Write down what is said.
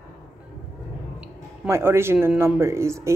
My original number is